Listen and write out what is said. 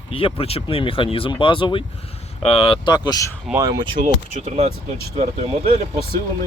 Є причіпний механізм базовий. Також маємо чулок 1404 моделі, посилений.